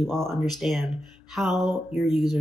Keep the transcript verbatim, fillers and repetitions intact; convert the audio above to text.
You all understand how your users